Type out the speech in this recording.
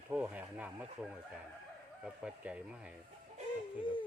โทรให้เอาน้ำมาส่งอาจารย์กับปัจจัยมาให้ ซื้อกาแฟ